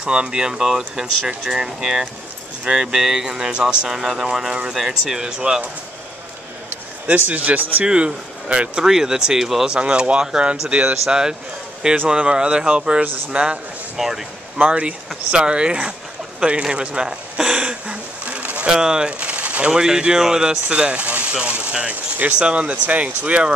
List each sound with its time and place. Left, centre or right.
0.0 s speech: centre
7.1 s a man's voice: right
7.8 s speech: right
8.8 s speech: centre
9.7 s speech: centre
13.9 s speech: centre
14.7 s speech: right
16.6 s a sound: centre
18.7 s speech: centre
19.7 s speech: centre
20.6 s speech: right